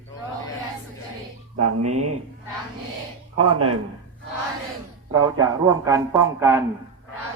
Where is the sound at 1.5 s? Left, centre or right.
Right.